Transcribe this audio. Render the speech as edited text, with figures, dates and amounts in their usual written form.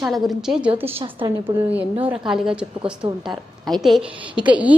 గురించే జ్యోతిష్ శాస్త్ర నిపుణులు ఎన్నో రకాలుగా చెప్పుకొస్తూ ఉంటారు. అయితే ఇక ఈ